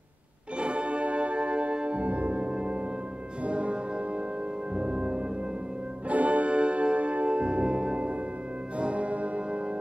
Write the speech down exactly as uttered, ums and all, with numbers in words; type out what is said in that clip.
(no speech)